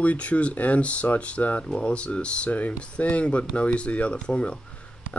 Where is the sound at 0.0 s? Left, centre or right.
Left.